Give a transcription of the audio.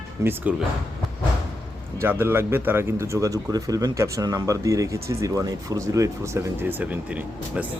Miss করবেন। যাদের লাগবে তারা কিন্তু যোগাযোগ করে ফেলবেন। ক্যাপশনে নাম্বার দিয়ে রেখেছি 01840847373। ব্যাস।